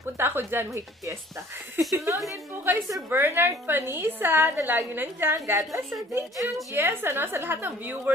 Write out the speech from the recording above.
Punta ako dyan, makikipiesta. Hello din po kay Sir Bernard Panisa na lagi nandyan. God bless, sir. Thank you. And yes, ano, sa lahat ng viewers